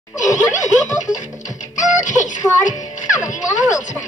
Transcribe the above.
Okay, squad. How do we want to roll tonight?